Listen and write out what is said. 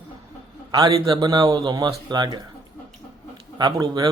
આ રીતે બનાવો તો મસ્ત લાગે. આપણું.